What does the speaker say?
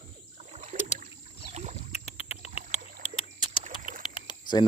So in